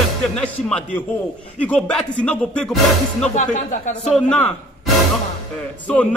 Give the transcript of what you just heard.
Dem na Chima dey hold. E go buy this, e no go pay, go buy this, e no go pay. So now, so.